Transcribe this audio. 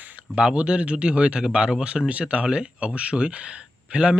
বাবুদের যদি হয়ে থাকে 12 বছর নিচে, তাহলে অবশ্যই।